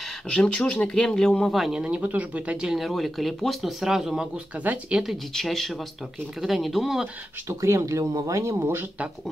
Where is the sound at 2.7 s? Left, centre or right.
Centre.